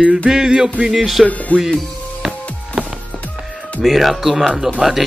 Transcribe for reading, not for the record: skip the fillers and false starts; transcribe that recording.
Il video finisce qui. Mi raccomando, fate.